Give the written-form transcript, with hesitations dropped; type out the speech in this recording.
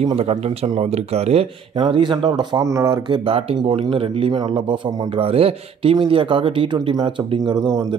அந்த கன்டென்ஷனில் வந்திருக்காரு. ஏன்னா ரீசெண்டாக அவரோட ஃபார்ம் நல்லா இருக்குது. பேட்டிங் பவுலிங்னு ரெண்டுலேயுமே நல்லா பெர்ஃபார்ம் பண்ணுறாரு. டீம் இந்தியாவுக்காக T20 match அப்படிங்கிறதும் வந்து.